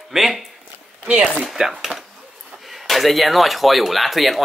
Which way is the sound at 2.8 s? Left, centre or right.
Centre.